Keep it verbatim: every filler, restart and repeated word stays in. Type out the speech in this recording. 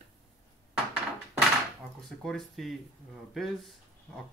Ako se koristi bez, ako